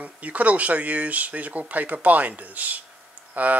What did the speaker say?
You could also use, these are called paper binders.